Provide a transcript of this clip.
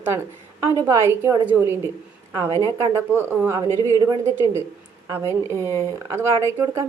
അവന്റെ ഭാര്യയ്ക്കും അവിടെ ജോലിയുണ്ട്. അവനെ കണ്ടപ്പോൾ അവനൊരു വീട് പണിതിട്ടുണ്ട്. അവൻ അത് വാടകയ്ക്ക് കൊടുക്കാൻ.